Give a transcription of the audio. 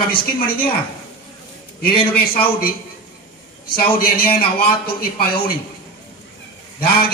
Miskin man i nia. Ilay nu ba i Saudi. Saudi a nia na watu i palaw nin. Da